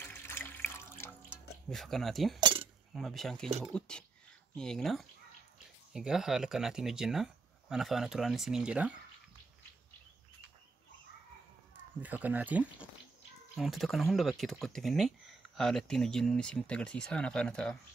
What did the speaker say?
Bifa kanaatiin amma bishaan keenya ho'utti ni eegna. Egaa haala kanaatiin hojjenna. Ana faana turaan isiniin jedha. Bifa kanaatiin wantoota kana hunda bakkee tokkotti finnee haala ittiin hojjennuun isinitti agarsiisa. Ana faana ta'a.